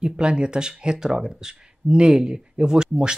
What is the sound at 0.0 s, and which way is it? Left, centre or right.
Speech, centre.